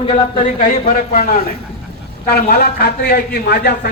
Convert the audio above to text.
गेला तरी काही फरक पडणार नाही, कारण मला खात्री आहे की माझ्या.